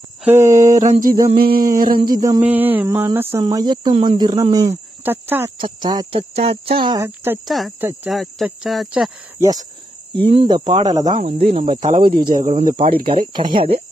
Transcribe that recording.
ஹே ரஞ்சிதமே ரஞ்சிதமே மனச மயக்க மந்திரமே சச்சா சச்சா சச்சா சா சச்சா சச்சா சச்சா சா. எஸ், இந்த பாடலை தான் வந்து நம்ம தளபதி விஜய் அவர்கள் வந்து பாடியிருக்காரு. கிடையாது.